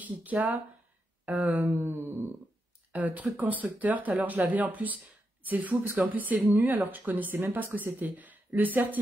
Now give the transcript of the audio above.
Certificat truc constructeur. Tout à l'heure, je l'avais en plus. C'est fou parce qu'en plus, c'est venu alors que je connaissais même pas ce que c'était. Le certificat.